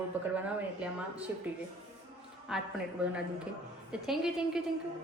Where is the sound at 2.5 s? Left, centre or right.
Centre.